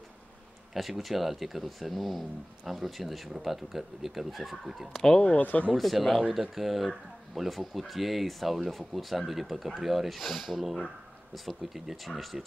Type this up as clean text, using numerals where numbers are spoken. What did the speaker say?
Ca și cu celelalte căruțe, nu am vreo 50 și vreo 4 de căruțe făcute. Oh, ați făcut Mulți se laudă că le-au făcut ei sau le-au făcut Sandu de pe Căprioare și că încolo sunt făcute de cine știe.